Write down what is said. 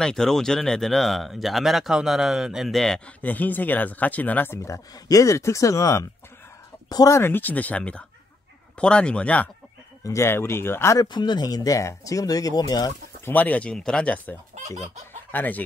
상당히 더러운 저런 애들은 이제 아메리카우나라는 애인데 그냥 흰색이라서 같이 넣어놨습니다. 얘들 특성은 포란을 미친 듯이 합니다. 포란이 뭐냐? 이제 우리 그 알을 품는 행위인데, 지금도 여기 보면 두 마리가 지금 덜 앉았어요. 지금 안에.